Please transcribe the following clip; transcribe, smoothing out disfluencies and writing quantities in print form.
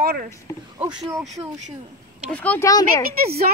Water. Oh shoot, oh shoot, oh shoot. Let's go down there. Maybe the